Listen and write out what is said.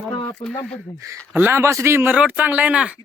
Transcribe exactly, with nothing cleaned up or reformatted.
लांब असू दे, मग रोड चांगला आहे ना.